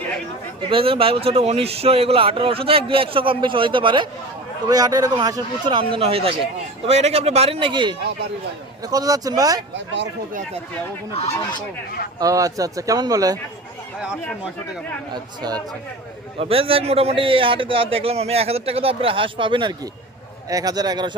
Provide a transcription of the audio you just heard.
তো বেশ, ভাই বলছে ওটা 1900, এগুলো 1800, তো এক দুই একশো কম বেশি হইতে পারে। তবে এই হাটে এরকম হাঁসের প্রচুর আমদানি হয়ে থাকে। তবে এটা কি আপনি বাড়ির নাকি? এটা কত যাচ্ছেন ভাই? 1200 টাকা চাচ্ছি, ওজন একটু কম তো। ও আচ্ছা আচ্ছা, কেমন বলে? 800 900 টাকা। আচ্ছা আচ্ছা, তো বেশ, এক মোটামুটি এই হাটে দেখলাম আমি 1000 টাকা তো আপনার হাঁস পাবেন আর কি, 1000 1100।